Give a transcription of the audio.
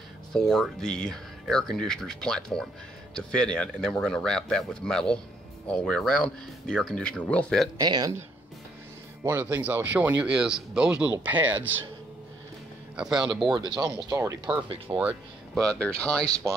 for the air conditioner's platform to fit in, and then we're going to wrap that with metal all the way around. The air conditioner will fit. And one of the things I was showing you is those little pads. I found a board that's almost already perfect for it, but there's high spots.